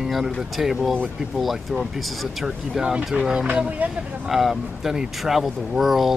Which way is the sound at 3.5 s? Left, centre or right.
Right.